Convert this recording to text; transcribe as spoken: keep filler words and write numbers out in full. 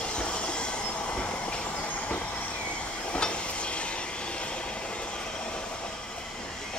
(no speech)